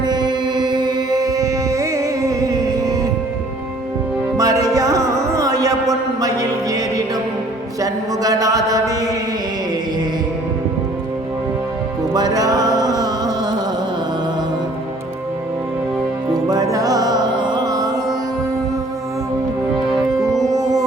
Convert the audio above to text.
மறையாய பொன்மையில் ஏறிடும் சண்முகநாதனே குமரா குமரா.